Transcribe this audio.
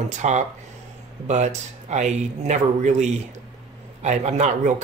On top, but I never really, I'm not real